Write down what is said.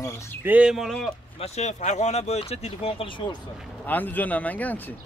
Bemalol mana shu Farg'ona bo'yicha telefon qilishaversin. Andijon, Namanganchi?